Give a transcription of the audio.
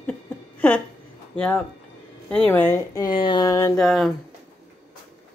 Yep. Anyway, and.